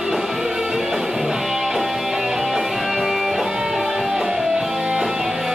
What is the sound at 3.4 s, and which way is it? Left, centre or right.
Music, centre.